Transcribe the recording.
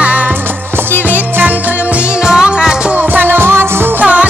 ชีวิตกันตรึมนี้น้อขาดผู้พนอสุดท